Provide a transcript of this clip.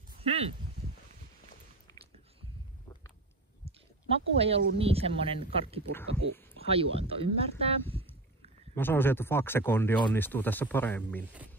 Maku ei ollut niin semmonen karkkipurkka kuin haju antoi ymmärtää. Mä sanoisin, että Faxe Kondi onnistuu tässä paremmin.